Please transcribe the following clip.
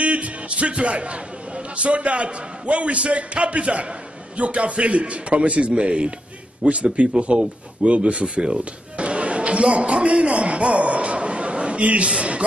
Need street light so that when we say capital, you can feel it. Promises made, which the people hope will be fulfilled. Your coming on board is